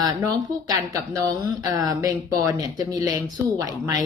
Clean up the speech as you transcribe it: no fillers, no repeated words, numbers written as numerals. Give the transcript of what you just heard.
น้องผู้กันกับน้องแมงปอเนี่ยจะมีแรงสู้ไหวไหม